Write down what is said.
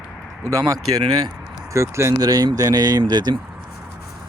Budamak yerine köklendireyim, deneyeyim dedim.